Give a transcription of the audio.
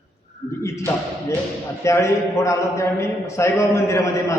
म्हणजे इथला, म्हणजे त्यावेळी फोन आला त्यावेळी मी साईबाबा मंदिरामध्ये.